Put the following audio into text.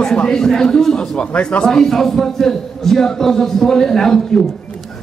عبد العزيز العزوز رئيس عصبة جهة طنجة تطوان لألعاب القوى.